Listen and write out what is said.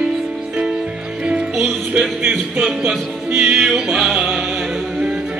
Uns ventos, pampas e o mar.